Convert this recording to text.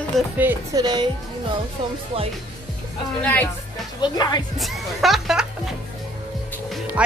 The fit today, you know, some slight. Nice. That you look nice. I